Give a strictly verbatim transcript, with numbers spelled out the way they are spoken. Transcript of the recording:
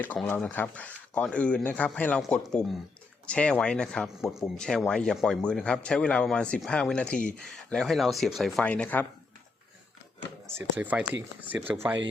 ของเรานะครับ ก่อนอื่นนะครับให้เรากดปุ่มแช่ไว้นะครับ กดปุ่มแช่ไว้อย่าปล่อยมือนะครับ ใช้เวลาประมาณ สิบห้า วินาที แล้วให้เราเสียบสายไฟนะครับ เสียบสายไฟที่เสียบสายไฟ